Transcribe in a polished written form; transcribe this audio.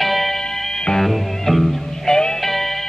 (no speech)